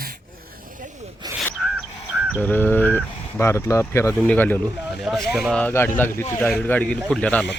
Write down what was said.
तर भारतला फेरा देऊन निघालेलो आणि रस्त्याला गाडी लागली, ती डायरेक्ट गाडी गेली पुढल्या रानात.